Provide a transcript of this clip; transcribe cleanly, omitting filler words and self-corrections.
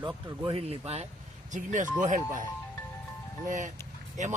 Doctor ગોહિલની પાસે, જિજ્ઞેશ ગોહેલ પાસે. અને એમાં.